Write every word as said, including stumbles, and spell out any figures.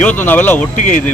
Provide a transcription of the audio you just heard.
ಇವತ್ತು ನಾವೆಲ್ಲ ಒಟ್ಟಿಗೆ ಇದ್ದೀವಿ.